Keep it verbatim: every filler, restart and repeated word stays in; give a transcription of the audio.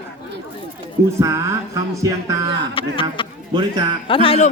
อุสาคำเชียงตานะครับ บริจาค เขาถ่ายรูป